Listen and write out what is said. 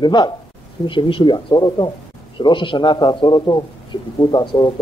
לבד. צריכים שמישהו יעצור אותו? שראש השנה תעצור אותו? שכיפור תעצור אותו?